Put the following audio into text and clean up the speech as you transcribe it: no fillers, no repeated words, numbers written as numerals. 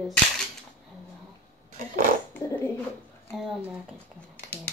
En dan maak ik hem weer.